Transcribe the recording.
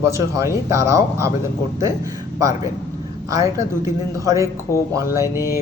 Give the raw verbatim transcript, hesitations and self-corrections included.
বছর হয়নি তারাও আবেদন করতে পারবেন। আর একটা দু তিন দিন ধরে খুব অনলাইনে।